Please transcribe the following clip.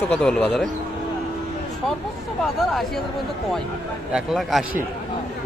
কত বললো বাজারে? সর্বোচ্চ বাজার 80,000 পর্যন্ত কয়। 1,80,000।